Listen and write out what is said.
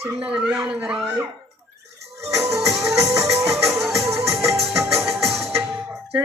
చిన్నగా నిదానంగా రావాలి.